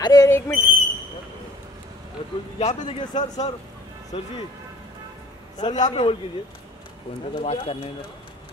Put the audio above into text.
अरे अरे, एक मिनट। यहाँ पे देखिए sir, sir, sir जी, सर यहाँ पे होल्ड कीजिए। फोन पे तो बात करने दो।